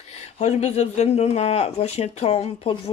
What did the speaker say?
Choćby ze względu na właśnie tą podwójną.